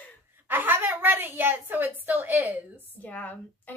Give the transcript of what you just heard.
I haven't read it yet, so it still is. Yeah.